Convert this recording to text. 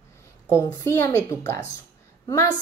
Confíame tu caso. Más.